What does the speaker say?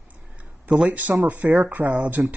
The late summer fair crowds and